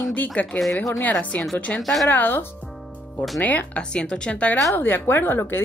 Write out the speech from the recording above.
Indica que debes hornear a 180 grados, hornea a 180 grados de acuerdo a lo que